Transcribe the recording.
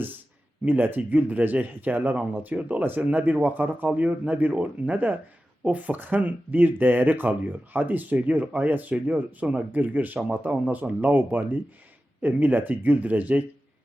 Milleti güldürecek hikayeler anlatıyor. Dolayısıyla ne bir vakarı kalıyor, ne de o fıkhın bir değeri kalıyor. Hadis söylüyor, ayet söylüyor, sonra gır gır şamata, ondan sonra laubali milleti güldürecek.